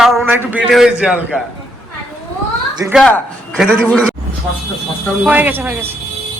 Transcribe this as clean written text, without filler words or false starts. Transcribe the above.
আমার মনে হয় একটু বেটে হয়েছে হালকা। জিঙ্কা খেতে দিব। হয়ে গেছে, হয়ে গেছে।